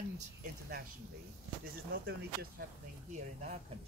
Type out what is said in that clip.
And internationally, this is not only just happening here in our country.